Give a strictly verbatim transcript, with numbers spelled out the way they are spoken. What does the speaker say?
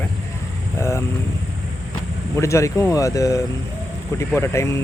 முடிஞ்ச வரைக்கும் அது குட்டி போடுற டைம்.